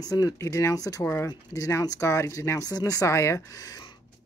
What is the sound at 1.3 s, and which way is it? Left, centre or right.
Speech, left.